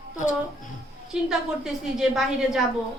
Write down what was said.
তো চিন্তা করতেছি যে বাহিরে যাব।